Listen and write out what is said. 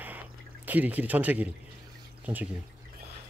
길이, 길이, 전체 길이. 전체 길이.